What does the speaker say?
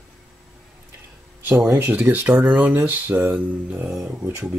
So we're anxious to get started on this, and which will be